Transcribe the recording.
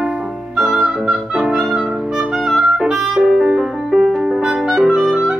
(no speech)